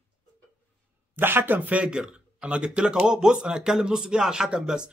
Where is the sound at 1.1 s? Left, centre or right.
Right.